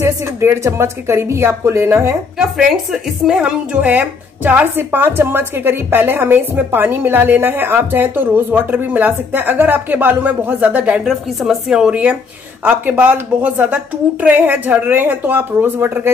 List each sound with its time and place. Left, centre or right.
0.0 s a woman's voice: right
2.3 s a woman's voice: centre; by 16.1 s right